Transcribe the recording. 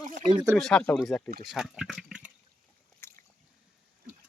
এই আমি 7টা উঠেছি, একটা ইটে 7টা।